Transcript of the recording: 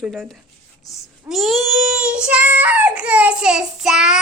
Söyle hadi. Bir şarkı.